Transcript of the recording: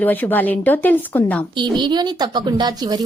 శుభాలేంటో తెలుసుకుందాం. ఈ వీడియోని తప్పకుండా చివరి